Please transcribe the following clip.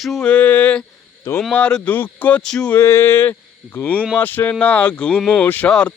শুয়ে তোমার দুঃখ ছুঁয়ে ঘুম আসে না ঘুমো।